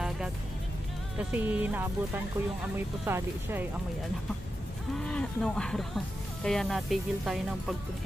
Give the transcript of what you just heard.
Dagat. Kasi naabutan ko yung amoy pusali siya eh, amoy ano, nung araw. Kaya natigil tayo ng pagpunta.